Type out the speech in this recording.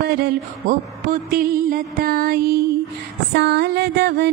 ಬರಲು ಒಪ್ಪುತ್ತಿಲ್ಲ ತಾಯಿ, ಸಾಲದವನ.